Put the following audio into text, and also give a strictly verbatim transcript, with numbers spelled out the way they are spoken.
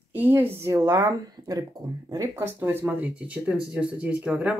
И взяла рыбку. Рыбка стоит, смотрите, четырнадцать девяносто девять килограмм.